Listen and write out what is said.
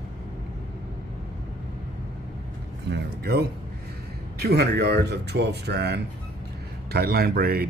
There we go. 200 yards of 12 strand Tightline braid.